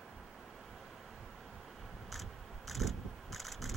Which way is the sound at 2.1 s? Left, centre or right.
Centre.